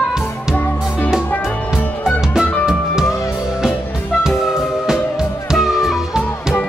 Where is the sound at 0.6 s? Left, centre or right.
Left.